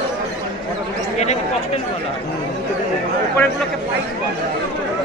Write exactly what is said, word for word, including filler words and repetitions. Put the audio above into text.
এটাকে ককটেল বলা হয়, উপরেরগুলোকে পাইপ বলা হয়।